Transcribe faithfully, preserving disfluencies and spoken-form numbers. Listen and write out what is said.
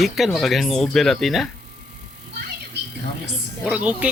Ikan makagangover atin na. Murag okay.